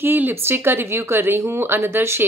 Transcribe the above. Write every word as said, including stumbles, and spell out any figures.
की लिपस्टिक का रिव्यू कर रही हूँ, अनदर।